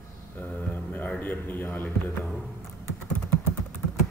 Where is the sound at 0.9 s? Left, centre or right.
Centre.